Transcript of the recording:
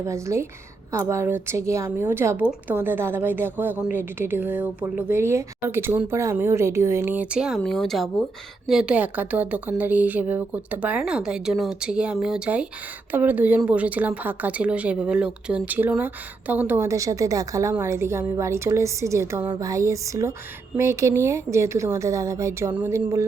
বাজলেই আবার হচ্ছে গিয়ে আমিও যাব। তোমাদের দাদাভাই দেখো এখন রেডি টেডি হয়েও পড়লো বেরিয়ে। আর কিছুক্ষণ পরে আমিও রেডি হয়ে নিয়েছি, আমিও যাব। যেহেতু একা তো আর দোকানদারি সেভাবে করতে পারে না, তাই জন্য হচ্ছে গিয়ে আমিও যাই। তারপরে দুজন বসেছিলাম, ফাঁকা ছিল, সেভাবে লোকজন ছিল না, তখন তোমাদের সাথে দেখালাম। আর এদিকে আমি বাড়ি চলে এসেছি, যেহেতু আমার ভাই এসেছিলো মেয়েকে নিয়ে, যেহেতু তোমাদের দাদাভাইয়ের জন্মদিন বললাম।